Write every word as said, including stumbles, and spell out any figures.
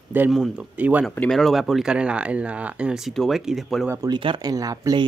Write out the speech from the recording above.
del mundo. Y bueno, primero lo voy a publicar en la, en la, en el sitio web y después lo voy a publicar en la Play.